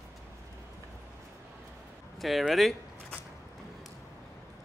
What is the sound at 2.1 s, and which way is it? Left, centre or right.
Speech, centre.